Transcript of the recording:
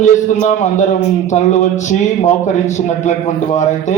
చేసుకుందాం. అందరం తలలు వచ్చి మోకరించినటువంటి వారైతే.